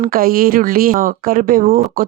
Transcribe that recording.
ಕಾಯಿ, ಈರುಳ್ಳಿ, ಕರಿಬೇವು.